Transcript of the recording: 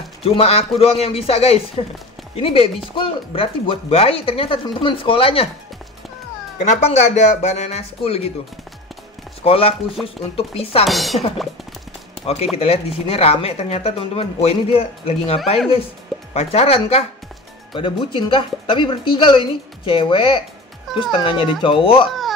Cuma aku doang yang bisa guys. Ini baby school berarti buat bayi ternyata teman-teman sekolahnya. Kenapa nggak ada banana school gitu? Sekolah khusus untuk pisang. Oke, kita lihat di sini rame ternyata teman-teman. Oh, ini dia lagi ngapain guys? Pacaran kah? Pada bucin kah? Tapi bertiga loh ini. Cewek, terus tengahnya ada cowok.